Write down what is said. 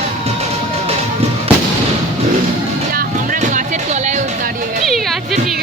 আমরা গাছের তলায় দাঁড়িয়ে গেছি। ঠিক আছে, ঠিক।